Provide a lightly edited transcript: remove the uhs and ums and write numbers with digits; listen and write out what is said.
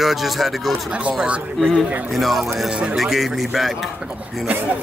Judges had to go to the car, you know, and they gave me back, you know,